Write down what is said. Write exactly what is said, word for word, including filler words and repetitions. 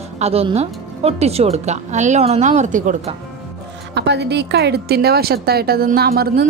അതൊന്ന് ഒട്ടിച്ചു കൊടുക്കുക, നല്ലോണം ഒന്ന് അമർത്തി കൊടുക്കുക. അപ്പോൾ അതിന്റെ ഈ കഴുത്തിന്റെ വശത്തായിട്ട് അതൊന്ന് അമർന്ന്